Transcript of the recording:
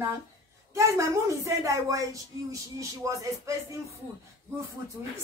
Guys, my mom is saying that she was expecting food, good food to eat.